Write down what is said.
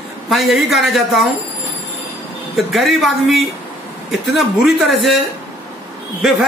मैं यही कहना चाहता हूं कि गरीब आदमी इतना बुरी तरह से।